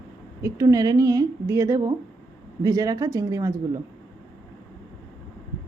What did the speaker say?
একটু নেড়ে নিয়ে দিয়ে দেব ভেজে রাখা চিংড়ি মাছগুলো।